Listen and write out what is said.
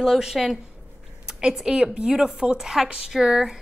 Lotion. It's a beautiful texture.